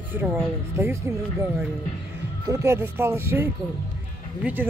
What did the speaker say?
Сервалы. Стою с ним разговариваю. Только я достала шейку, Витя.